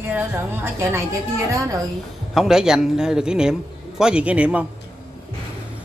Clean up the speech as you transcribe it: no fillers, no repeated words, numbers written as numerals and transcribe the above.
Ở chợ này chợ kia đó rồi. Không để dành được kỷ niệm. Có gì kỷ niệm không?